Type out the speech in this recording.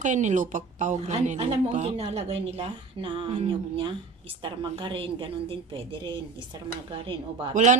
Kaya nilupak tawag na Alam mo ang nilupak? Ginalagay nila na nyog niya? Star margarine, ganun din pwede rin. Star margarine o butter. Wala.